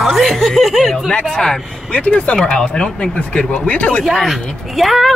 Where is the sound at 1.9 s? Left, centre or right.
Left.